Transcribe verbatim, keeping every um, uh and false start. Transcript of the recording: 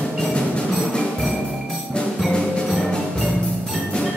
(no speech)